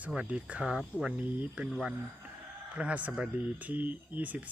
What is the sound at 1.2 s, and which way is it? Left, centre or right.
Speech, right.